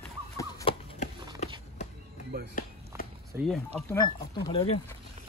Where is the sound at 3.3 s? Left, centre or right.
Centre.